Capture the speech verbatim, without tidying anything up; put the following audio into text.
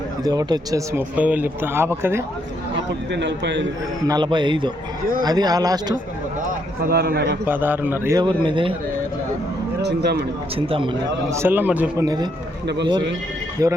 ఇది ఒకటి వచ్చేసి ముప్పై వేలు చెప్తాను. ఆ పక్కది? ఆ పక్కది నలభై ఐదు. నలభై ఐదు. అది ఆ లాస్ట్? పదహారున్నర. పదహారున్నర. ఏ ఊరు మీది? చింతామణి. చింతామణి. సెల్ నెంబర్ చెప్పు నీది. ఎవరు డబల్ సెవెన్. ఎవరు?